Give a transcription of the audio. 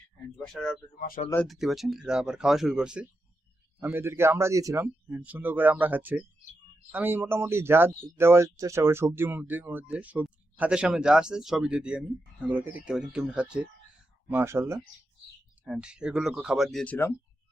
বাসার আপডেট মাশাআল্লাহ দেখতে পাচ্ছেন এরা আবার খাওয়া শুরু করছে। আমি এদেরকে আমরা দিয়েছিলাম, সুন্দর করে আমরা খাচ্ছে। আমি মোটামুটি যা দেওয়ার চেষ্টা করি সবজির মধ্যে সব হাতের সামনে যা আছে সবই দিয়ে দিই আমি। এগুলোকে দেখতে পাচ্ছেন কেমন খাচ্ছে মাশাআল্লাহ। অ্যান্ড এগুলোকে খাবার দিয়েছিলাম।